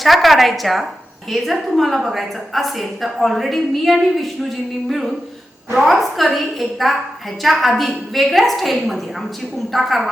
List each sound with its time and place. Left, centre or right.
0.0 s a woman's voice: centre